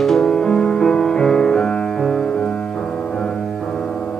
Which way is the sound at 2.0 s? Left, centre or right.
Centre.